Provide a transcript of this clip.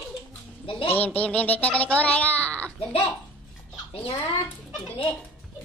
तीन तीन तीन, देखते हैं पहले कौन आएगा। जल्दी।